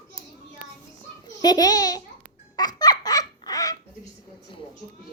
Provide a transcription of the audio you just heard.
Hadi bisikletin ya çok.